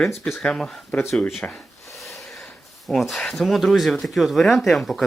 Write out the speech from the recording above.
Принципі, схема працююча. От. Тому, друзі, такі от варіанти я вам показав.